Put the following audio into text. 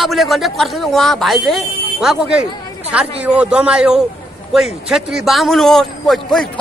आफूले गर्ने कर्तव्य उहाँ भाइले, उहाँको केही सार्की हो, दमाई हो, कोही छेत्री बाहुन हो, कोही।